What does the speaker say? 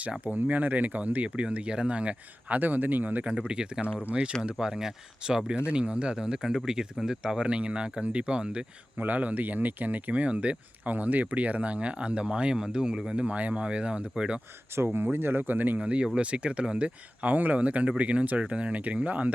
அப்போ உண்மையான ரேணுகா வந்து எப்படி வந்து இறந்தாங்க, அதை வந்து நீங்கள் வந்து கண்டுபிடிக்கிறதுக்கான ஒரு முயற்சி வந்து பாருங்கள். ஸோ அப்படி வந்து நீங்கள் வந்து அதை வந்து கண்டுபிடிக்கிறதுக்கு வந்து தவறுனீங்கன்னா கண்டிப்பாக வந்து உங்களால் வந்து என்றைக்குமே வந்து அவங்க வந்து எப்படி இறந்தாங்க அந்த மாயம் வந்து உங்களுக்கு வந்து மாயமாகவே தான் வந்து போயிடும். ஸோ முடிஞ்ச அளவுக்கு வந்து நீங்கள் வந்து எவ்வளோ சீக்கிரத்தில் வந்து அவங்கள வந்து கண்டுபிடிக்கணும்னு சொல்லிட்டு வந்து நினைக்கிறீங்களோ அந்த